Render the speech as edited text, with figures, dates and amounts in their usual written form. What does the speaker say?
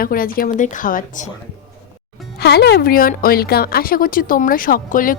করে আজকে আমাদের খাওয়াচ্ছি। Hello everyone, welcome. আশা করছি তোমরা সকলে।